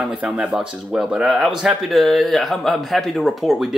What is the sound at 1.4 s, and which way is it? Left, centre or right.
A man's voice, centre.